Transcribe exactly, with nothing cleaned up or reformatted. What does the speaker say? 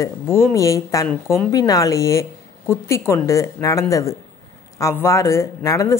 பூமியை தன் கொம்பினாலேயே குத்தி கொண்டு நடந்தது. அவ்வாறு நடந்து.